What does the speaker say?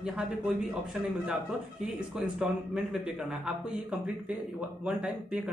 यहाँ पे कोई भी ऑप्शन नहीं मिलता आपको कि इसको इंस्टॉलमेंट में पे करना है, आपको ये कंप्लीट पे वन टाइम पे करना।